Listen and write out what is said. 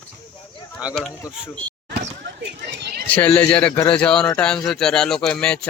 આગળ શું કરશું? છેલ્લે જ્યારે ઘરે જવાનો ટાઈમ છે ત્યારે આ લોકોએ મેચ.